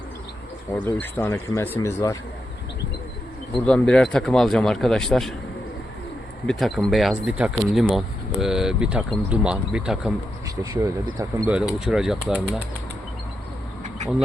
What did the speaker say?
Orada 3 tane kümesimiz var. Buradan birer takım alacağım arkadaşlar. Bir takım beyaz, bir takım limon, bir takım duman, bir takım işte şöyle, bir takım böyle uçuracaklarında. Onlar